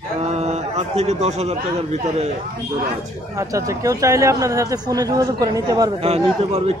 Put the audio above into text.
8 থেকে 10 হাজার টাকার ভিতরে জোড়া আছে। আচ্ছা আচ্ছা, কেউ চাইলে আপনাদের সাথে ফোনে যোগাযোগ করে নিতে পারবে তো? হ্যাঁ, নিতে পারবে।